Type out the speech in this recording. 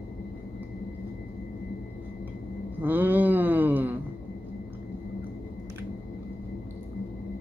Mmm.